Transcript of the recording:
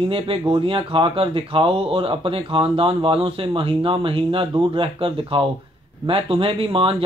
सीने पे गोलियां खाकर दिखाओ और अपने ख़ानदान वालों से महीना महीना दूर रहकर दिखाओ, मैं तुम्हें भी मान।